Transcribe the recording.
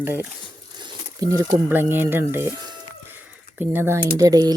പിന്നെ ഒരു കുമ്പളങ്ങേന്റെ ഉണ്ട്. പിന്നെ അത് അതിന്റെ ഇടയിൽ.